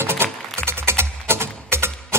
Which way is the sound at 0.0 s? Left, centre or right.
Right.